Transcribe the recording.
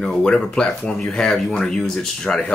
Whatever platform you have, you want to use it to try to help.